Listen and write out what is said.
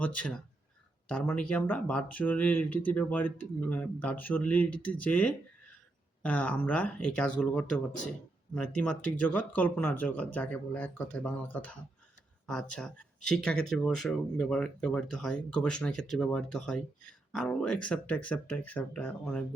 হচ্ছে না। তার মানে কি আমরা ভার্চুয়াল রিয়েলিটিতে যেয়ে আমরা এই কাজগুলো করতে পারছি, মানে ত্রিমাত্রিক জগৎ, কল্পনার জগৎ যাকে বলে এক কথায় বাংলা কথা। আচ্ছা, শিক্ষাক্ষেত্রে ব্যবহৃত হয়, গবেষণার ক্ষেত্রে ব্যবহৃত হয়, আরও etcetera etcetera etcetera অনেক।